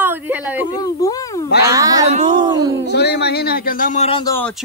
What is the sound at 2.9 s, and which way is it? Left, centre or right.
Speech, left.